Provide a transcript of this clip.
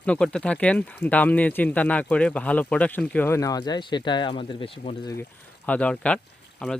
করতে থাকেন, দাম নিয়ে চিন্তা না করে ভালো প্রোডাকশন কীভাবে নেওয়া যায় সেটাই আমাদের বেশি মনোযোগী হওয়া দরকার। আমরা।